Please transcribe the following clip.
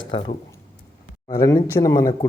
మరణించిన మన.